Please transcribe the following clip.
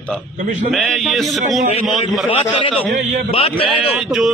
मैं ये सुकून की मौत मरना चाहता हूँ। मैं जो।